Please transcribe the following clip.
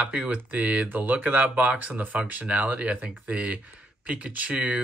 Happy with the look of that box and the functionality. I think the Pikachu